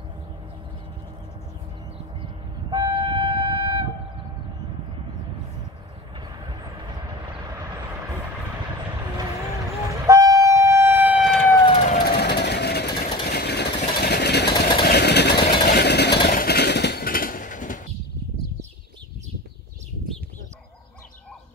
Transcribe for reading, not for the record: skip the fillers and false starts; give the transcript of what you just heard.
(no speech)